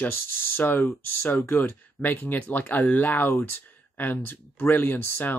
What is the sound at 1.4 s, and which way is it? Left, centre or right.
Speech, left.